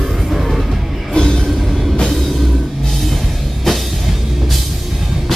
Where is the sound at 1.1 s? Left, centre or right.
Centre.